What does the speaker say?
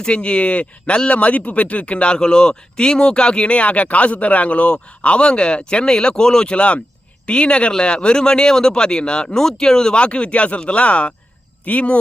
செஞ்சு நல்ல மதிப்பு பெற்றிருக்கின்றார்களோ, திமுகவுக்கு இணையாக காசு தர்றாங்களோ அவங்க சென்னையில் கோலோச்சலாம். டி நகரில் வெறுமனே வந்து பார்த்தீங்கன்னா 170 வாக்கு வித்தியாசத்துலாம் திமுக.